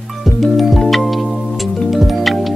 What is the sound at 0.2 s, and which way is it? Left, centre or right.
Music, centre.